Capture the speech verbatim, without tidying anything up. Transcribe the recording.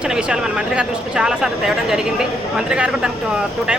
చిన్న విషయాలు మన మంత్రి గారి దృష్టికి చాలాసార్లు తేవడం జరిగింది. మంత్రి గారు కూడా దానికి టూ టైమ్స్.